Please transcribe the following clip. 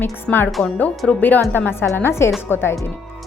Mix ಮಾಡಿಕೊಂಡು ರುಬ್ಬಿರೋ ಅಂಥ ಮಸಾಲಾನ ಸೇರಿಸ್ಕೊತಾ ಇದ್ದೀನಿ.